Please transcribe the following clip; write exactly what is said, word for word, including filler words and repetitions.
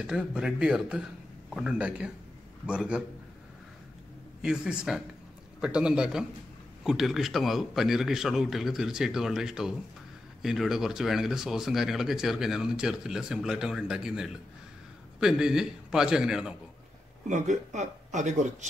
Bread ചേർത്ത് കൊണ്ടുണ്ടാക്കിയ burger, easy snack, പെട്ടെന്നുണ്ടാക്കാം, കുട്ടികൾക്ക് ഇഷ്ടമാകും. പനീറൊക്കെ ഇഷ്ടമുള്ള കുട്ടികൾക്ക് തീർച്ചയായിട്ടും വളരെ ഇഷ്ടമാകും. ഇതിന്റെ കൂടെ കുറച്ച് വേണമെങ്കിൽ സോസും കാര്യങ്ങളൊക്കെ ചേർക്കാം. ഞാനൊന്നും ചേർത്തില്ല, സിമ്പിളായിട്ട് അങ്ങോട്ട് ഉണ്ടാക്കിയെന്നേ ഉള്ളൂ. അപ്പോൾ എന്റെ ഇനി പാചകം എങ്ങനെയാണ് നമുക്ക് നമുക്ക് ആദ്യം കുറച്ച്.